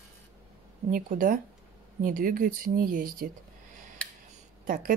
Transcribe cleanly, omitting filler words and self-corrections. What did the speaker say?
Никуда не двигается, не ездит. Так,